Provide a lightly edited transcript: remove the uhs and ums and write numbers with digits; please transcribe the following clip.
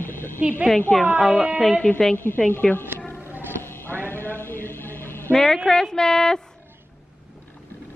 Keep it Thank you. Thank you, thank you, thank you. Merry Christmas.